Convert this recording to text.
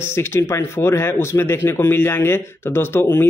16.4 है उसमें देखने को मिल जाएंगे। तो दोस्तों उम्मीद।